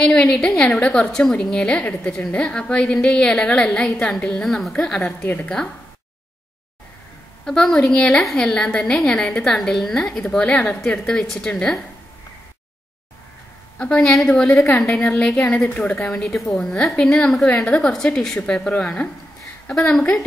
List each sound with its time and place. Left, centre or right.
0.0 s a woman's voice: centre
1.8 s a woman's voice: centre
5.2 s a woman's voice: left
7.4 s a woman's voice: centre
13.7 s a woman's voice: centre
19.7 s a woman's voice: centre